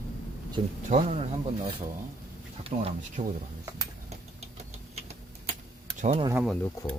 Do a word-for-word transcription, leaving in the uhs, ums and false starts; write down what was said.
지금 전원을 한번 넣어서 작동을 한번 시켜보도록 하겠습니다. 전원을 한번 넣고.